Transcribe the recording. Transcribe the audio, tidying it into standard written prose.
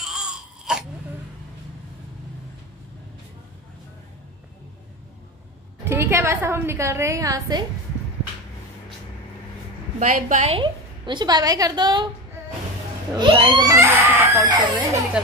ठीक है, बस अब हम निकल रहे हैं यहाँ से। Bye bye Anshu, bye bye कर दो। तो गाइस अब हम यहाँ से चेकआउट कर रहे हैं, निकल।